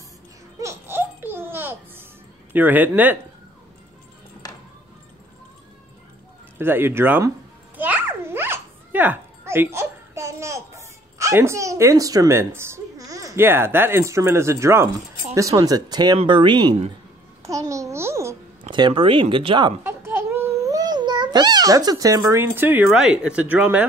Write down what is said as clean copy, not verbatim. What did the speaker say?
We happiness. You were hitting it? Is that your drum? Yeah, Yeah. Instruments. Instruments. Mm-hmm. Yeah, that instrument is a drum. Okay. This one's a tambourine. Tambourine. Tambourine, good job. A tambourine. That's a tambourine too, you're right. It's a drum and